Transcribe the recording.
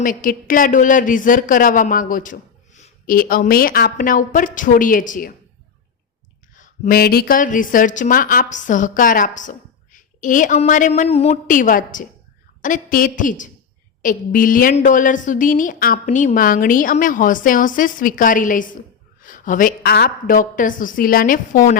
તમે કેટલા dollar reserve કરાવવા માંગો છો એ અમે આપના ઉપર છોડીએ છીએ. મેડિકલ રિસર્ચમાં આપ સહકાર આપશો એ અમારે મન મોટી વાત છે અને તેથી જ 1 બિલિયન ડોલર સુધીની આપની માંગણી અમે હોંશે હોંશે સ્વીકારી લઈશું. હવે આપ ડૉક્ટર સુશીલાને ફોન.